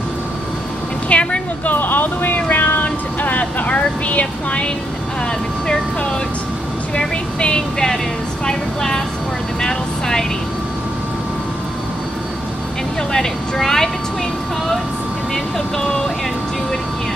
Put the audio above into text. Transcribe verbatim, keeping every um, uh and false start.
And Cameron will go all the way around uh, the R V applying uh, the clear coat to everything that is fiberglass or the metal siding. And he'll let it dry between coats, and then he'll go and do it again.